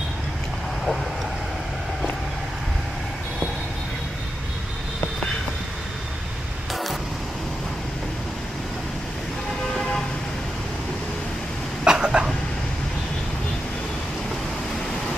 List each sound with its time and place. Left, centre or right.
6.7 s vehicle: centre
11.8 s cough: centre